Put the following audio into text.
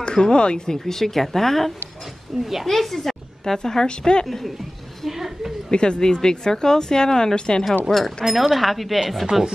Cool, you think we should get that? Yeah. This is That's a harsh bit? Mm-hmm. Because of these big circles? See, I don't understand how it works. I know the happy bit is supposed to